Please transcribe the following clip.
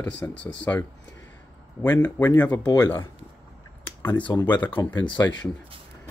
Sensor. So when you have a boiler and it's on weather compensation,